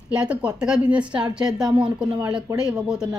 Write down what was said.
లేకపోతే కొత్తగా business start చేద్దాము అనుకున్న వాళ్ళకి కూడా ఇవ్వబోతున్నారు.